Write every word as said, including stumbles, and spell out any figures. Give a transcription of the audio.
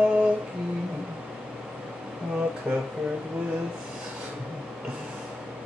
All covered with.